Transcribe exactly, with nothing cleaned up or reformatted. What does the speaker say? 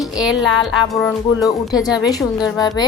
এর লাল আবরণগুলো উঠে যাবে সুন্দরভাবে।